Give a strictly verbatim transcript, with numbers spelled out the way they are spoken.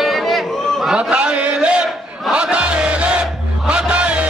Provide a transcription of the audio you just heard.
Mata ele! Mata ele! Mata ele!